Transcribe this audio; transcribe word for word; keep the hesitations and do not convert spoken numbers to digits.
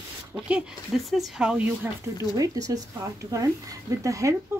Okay, this is how you have to do it. This is part one. With the help of